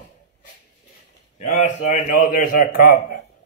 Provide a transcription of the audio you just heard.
Yes, I know there's a cup.